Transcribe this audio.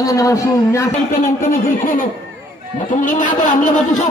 Masih nyasar kanan kena kiri. Macam lima bola.